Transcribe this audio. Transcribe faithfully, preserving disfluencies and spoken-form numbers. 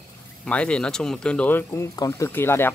Máy thì nói chung tương đối cũng còn cực kỳ là đẹp.